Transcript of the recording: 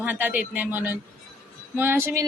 हातात येत नाही म्हणून. मग असे मी.